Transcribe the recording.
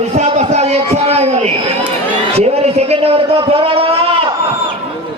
విశాఖ చివరి సెకండ్ వరకు పోరాడాలా.